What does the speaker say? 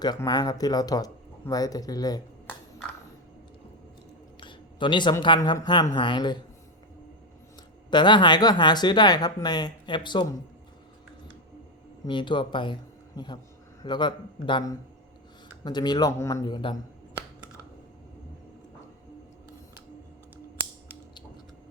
กือกม้าครับที่เราถอดไว้แต่ทีแรก ตัวนี้สำคัญครับห้ามหายเลย แต่ถ้าหายก็หาซื้อได้ครับในแอปส้ม มีทั่วไปนี่ครับ แล้วก็ดัน มันจะมีร่องของมันอยู่ดัน